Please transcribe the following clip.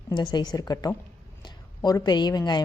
இந்த சைஸ் இருக்கட்டும். ஒரு பெரிய வெங்காயம்.